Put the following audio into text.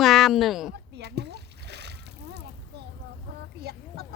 งามหนึ่ง เปียกหนู เปียก